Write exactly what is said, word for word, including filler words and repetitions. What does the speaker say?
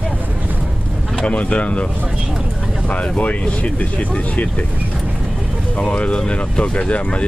Estamos entrando al Boeing siete siete siete. Vamos a ver dónde nos toca ya, María.